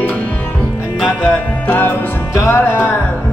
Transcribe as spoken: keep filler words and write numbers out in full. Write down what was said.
Another thousand dollars.